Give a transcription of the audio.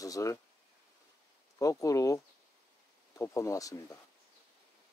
숯을 거꾸로 덮어 놓았습니다.